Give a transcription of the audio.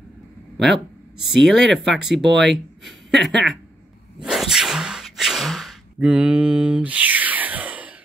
Well, see you later, Foxy boy.